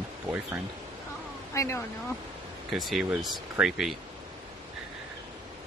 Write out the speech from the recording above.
Boyfriend? Oh, I don't know. Because he was creepy.